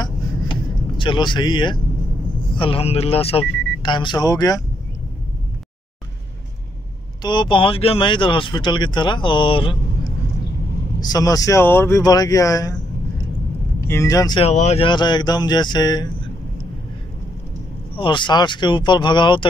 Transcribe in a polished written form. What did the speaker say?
चलो सही है, अल्हम्दुलिल्लाह सब टाइम से हो गया। तो पहुंच गया मैं इधर हॉस्पिटल की तरह और समस्या और भी बढ़ गया है। इंजन से आवाज़ आ रहा है एकदम जैसे, और 60 के ऊपर भगाओ तो।